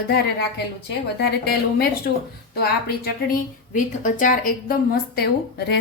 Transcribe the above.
વધારે રાખેલું છે. વધારે તેલ ઉમેરશું તો આપણી ચટણી વિથ અચાર એકદમ મસ્ત એવું રહેશે.